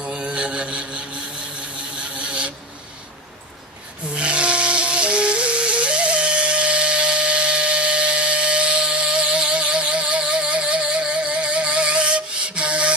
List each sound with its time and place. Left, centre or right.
0.0 s mantra: right
2.0 s printer: right
4.1 s music: right